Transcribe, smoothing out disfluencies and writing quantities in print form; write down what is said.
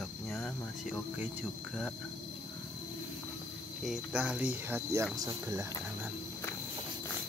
Joknya masih oke juga. Kita lihat yang sebelah kanan.